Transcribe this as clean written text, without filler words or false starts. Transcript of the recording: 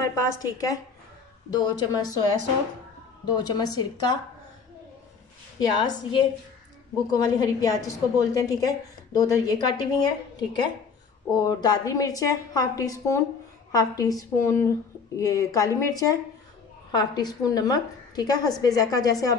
हमारे पास, ठीक है, 2 चम्मच सोया सॉस, 2 चम्मच सिरका, प्याज, ये भूखों वाली हरी प्याज जिसको बोलते हैं, ठीक है, 2 दर ये काटी हुई है, ठीक है, और दादरी मिर्च है half tea spoon, half tea spoon ये काली मिर्च है, half teaspoon नमक, ठीक है, हस्बे ज़ायका जैसे आप।